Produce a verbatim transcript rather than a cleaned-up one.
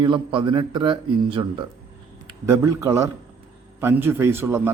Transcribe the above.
നീളം പതിനെട്ടര ഇഞ്ചുണ്ട്. Double colour punch ഫേസുള്ള.